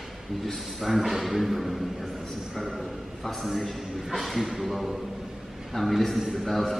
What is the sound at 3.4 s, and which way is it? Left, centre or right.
A man's voice, centre.